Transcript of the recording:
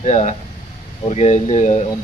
ಅವ್ರಿಗೆ ಇಲ್ಲಿ ಒಂದು.